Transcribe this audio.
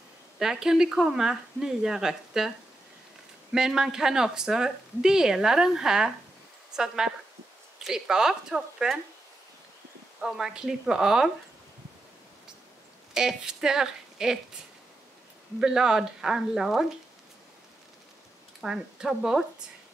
Där kan det komma nya rötter. Men man kan också dela den här så att man klipper av toppen och man klipper av efter ett bladanlag. Man tar bort.